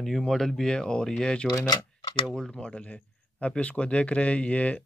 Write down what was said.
New model भी है और ये जो है ना ये ओल्ड मॉडल है। आप इसको देख रहे हैं, ये।